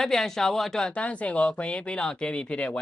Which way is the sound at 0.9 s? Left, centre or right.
Left.